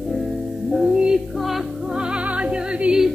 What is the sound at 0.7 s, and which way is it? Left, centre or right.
Music, centre.